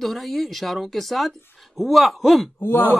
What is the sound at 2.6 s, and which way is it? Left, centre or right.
Speech, left.